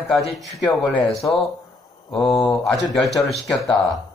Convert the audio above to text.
까지 추격을 해서 아주 멸절을 시켰다.